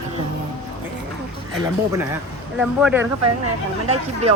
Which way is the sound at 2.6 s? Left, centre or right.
Centre.